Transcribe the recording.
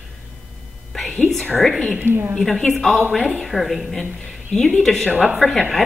But he's hurting. Yeah. You know, he's already hurting, and you need to show up for him. I